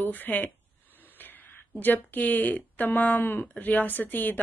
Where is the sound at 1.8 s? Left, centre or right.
Left.